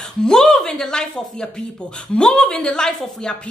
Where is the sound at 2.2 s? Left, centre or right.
Left.